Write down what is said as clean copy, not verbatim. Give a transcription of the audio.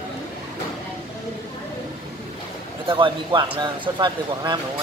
Người ta gọi mì Quảng là xuất phát từ Quảng Nam đúng không?